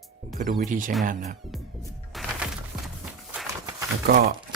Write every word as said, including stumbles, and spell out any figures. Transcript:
เพื่อดูวิธีใช้งานนะครับ แล้วก็